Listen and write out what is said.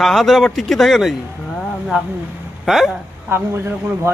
হাতের আবার টিকে থাকে নাকি? হ্যাঁ, হ্যাঁ, কোনো ভয়।